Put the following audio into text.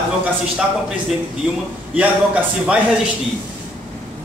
A advocacia está com a presidente Dilma e a advocacia vai resistir.